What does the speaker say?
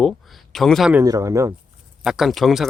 경사면이라고 하면 약간 경사가.